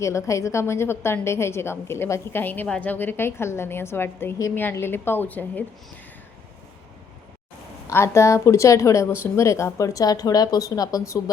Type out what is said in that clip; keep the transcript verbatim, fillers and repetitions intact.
केलं. खायचं काम म्हणजे फक्त अंडे खायचे काम केले, बाकी काही नाही. भाज्या वगैरे काही खाल्लं नाही असं वाटतं. हे मी आणलेले पाऊच आहेत. आता पुढच्या आठवड्यापासून बरं का, पुढच्या आठवड्यापासून आपण सूप.